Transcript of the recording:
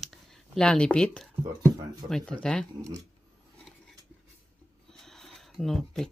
Le-am lipit. Foarte fain, foarte Uite-te. Fain. Nu pe.